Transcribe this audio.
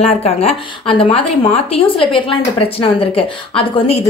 இருக்காங்க. அந்த மாதிரி மாற்றியும் சில பேருக்குலாம் இந்த பிரச்சனை வந்திருக்கு. அதுக்கு வந்து இது.